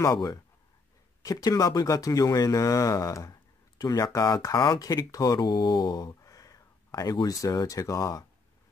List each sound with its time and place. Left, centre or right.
0.0 s speech: left
5.4 s a sound: left
7.2 s speech: left